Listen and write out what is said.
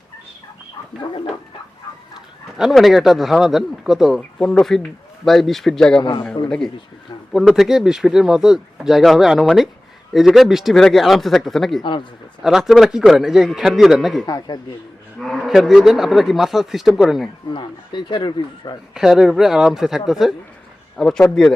জায়গাটা আনুমানিক একটা ধারণা দেন, কত? 15 feet by 20 fit জায়গা মনে হয় হবে নাকি? 20 ফিট, হ্যাঁ। 15 থেকে 20 ফিটের মতো জায়গা হবে আনুমানিক। এই জায়গায় 20টি ভেড়া কি আরামসে থাকতেছে নাকি? আরামসে থাকতেছে। আর রাত্রেবেলা কি করেন? এই যে খ্যার দিয়ে দেন নাকি? হ্যাঁ, খ্যার দিয়ে দিই। খ্যার দিয়ে দেন। আপনারা কি মাথা সিস্টেম করেন নাকি? না না, এই খ্যারের পিস হয়। খ্যারের উপরে আরামসে থাকতেছে, আবার চট দিয়ে দেন।